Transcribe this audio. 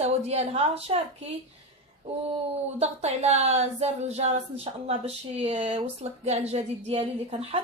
ديالها شاركي وضغطي على زر الجرس ان شاء الله باش يوصلك كاع الجديد ديالي اللي كنحط.